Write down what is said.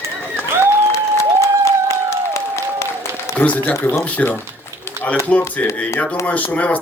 Друзі, дякую вам щиро. Але, хлопці, я думаю, що ми вас.